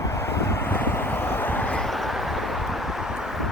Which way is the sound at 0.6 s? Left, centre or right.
Left.